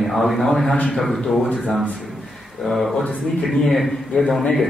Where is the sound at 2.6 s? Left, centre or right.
Centre.